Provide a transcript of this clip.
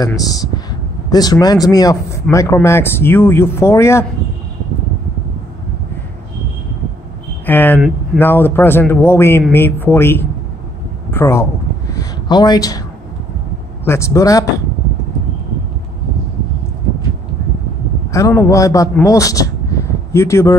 This reminds me of Micromax Yuphoria, and now the present Huawei Mate 40 Pro. Alright, let's boot up. I don't know why, but most YouTubers